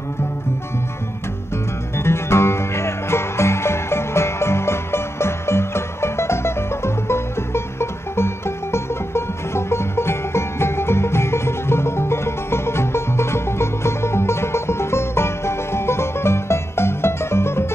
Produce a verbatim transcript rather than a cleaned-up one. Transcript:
(no speech)